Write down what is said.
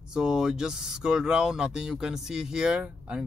So just scroll down, nothing you can see here, and